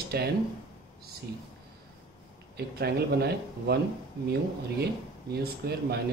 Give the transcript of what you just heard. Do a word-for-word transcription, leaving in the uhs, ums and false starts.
Tan C. एक triangle बनाए, one mu और ये mu square minus.